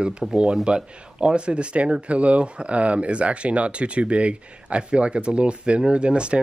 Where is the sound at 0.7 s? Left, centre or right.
Right.